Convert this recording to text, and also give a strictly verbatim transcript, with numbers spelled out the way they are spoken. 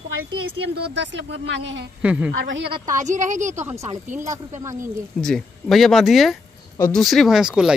Quality है इसलिए हम दो दस लाख मांगे हैं, और वही अगर ताजी रहेगी तो हम साढ़े तीन लाख रुपए मांगेंगे। जी भैया बांधिए और दूसरी भैंस को लाइए।